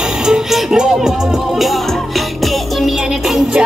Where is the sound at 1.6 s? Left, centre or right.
Centre.